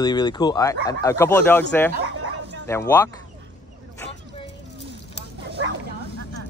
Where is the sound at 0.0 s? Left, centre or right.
Centre.